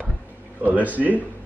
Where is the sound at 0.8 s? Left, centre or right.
Right.